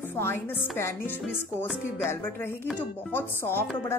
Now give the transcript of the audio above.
Fine Spanish viscose की velvet रहेगी जो बहुत सॉफ्ट और बड़ा